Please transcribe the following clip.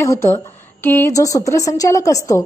होतं की जो सूत्रसंचालक असतो.